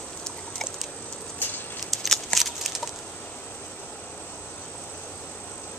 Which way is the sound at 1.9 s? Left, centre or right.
Centre.